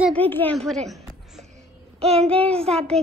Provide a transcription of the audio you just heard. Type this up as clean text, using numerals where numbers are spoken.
A big damn pudding. And there's that big.